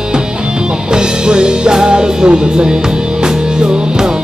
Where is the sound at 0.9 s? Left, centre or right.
Centre.